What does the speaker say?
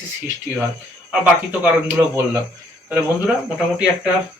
সৃষ্টি হয়। আর বাকি তো কারণগুলো বললাম। তাহলে বন্ধুরা মোটামুটি একটা